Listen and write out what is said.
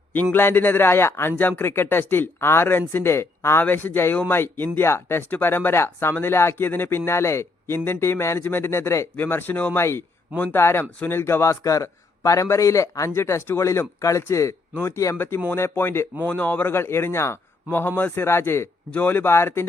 ഇംഗ്ലണ്ടിനെതിരായ അഞ്ചാം ക്രിക്കറ്റ് ടെസ്റ്റിൽ 6 റൺസിന്റെ ആവേശ ജയവുമായി ഇന്ത്യ ടെസ്റ്റ് പരമ്പര സമനിലയാക്കിയതിന് പിന്നാലെ ഇന്ത്യൻ ടീം മാനേജ്മെന്റിനെതിരെ വിമർശനവുമായി മുൻ താരം സുനിൽ ഗവാസ്കർ. പരമ്പരയിലെ 5 ടെസ്റ്റുകളിലും കളിച്ച് 183.3 ഓവറുകൾ എറിഞ്ഞ മുഹമ്മദ് സിറാജ് ജോലി ഭാരത്തിന്റെ.